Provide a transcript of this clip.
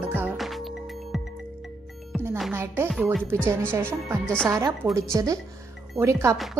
കൊടുക്കാം. ഇനി നന്നായിട്ട് യോജിപ്പിച്ചതിന് ശേഷം പഞ്ചസാര പൊടിച്ചത് 1 കപ്പ്.